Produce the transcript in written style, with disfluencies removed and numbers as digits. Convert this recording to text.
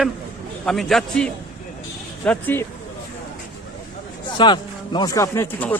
আমি যাচ্ছি যাচ্ছি। স্যার নমস্কার, আপনি কিছু।